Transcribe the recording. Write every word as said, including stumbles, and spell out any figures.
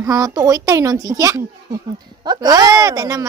Họ tôi tay nó chỉ chết. Ok. Tại năm.